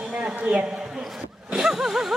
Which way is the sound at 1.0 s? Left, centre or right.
Centre.